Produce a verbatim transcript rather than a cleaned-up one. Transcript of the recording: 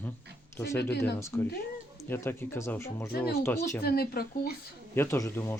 То це людина скоріше. Я так і казав, що можливо Це не укус, хтось чим. це не прокус. Я теж думав,